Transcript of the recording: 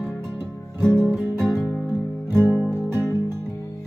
(no speech)